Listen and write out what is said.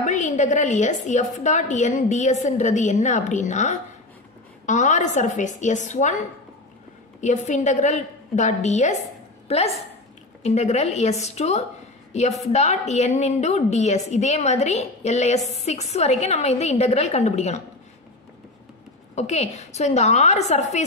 Double integral S F dot N டிஎஸ்ன்றது என்ன அப்படின்னா ஆறு surface S1 F integral dot ds plus integral S2 F dot N into ds. இதே மாதிரி L S6 வரைக்கும் நம்ம இந்த இன்டெக்ரல் கண்டுபிடிக்கணும். ஓகே, ஸோ இந்த ஆறு சர்ஃபேஸ்.